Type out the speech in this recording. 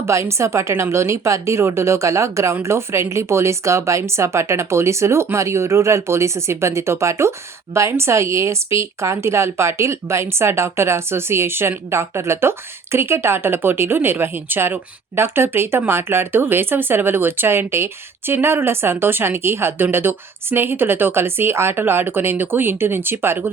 భైంసా పట్టణంలోని పర్డి రోడ్డులో గల గ్రౌండ్లో ఫ్రెండ్లీ పోలీస్గా భైంసా పట్టణ పోలీసులు మరియు రూరల్ పోలీసు సిబ్బందితో పాటు Bhainsa ASP Kantilal Patil, Bhainsa doctor association డాక్టర్లతో cricket ఆటల పోటీలు నిర్వహించారు. డాక్టర్ ప్రీతం మాట్లాడుతూ, వేసవి సెలవులు వచ్చాయంటే చిన్నారుల సంతోషానికి హద్దుండదు. స్నేహితులతో కలిసి ఆటలు ఆడుకునేందుకు ఇంటి నుంచి పరుగులు.